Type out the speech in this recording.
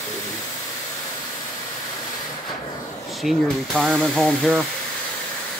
Senior retirement home here.